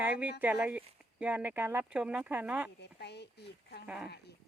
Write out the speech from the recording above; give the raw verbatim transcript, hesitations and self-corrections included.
ช้วิจารณญาณในการรับชมนะคะเนาะ สิได้ไปอีกข้างหน้าอีก